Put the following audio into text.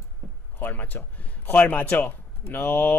Joder, macho. Joder, macho. No.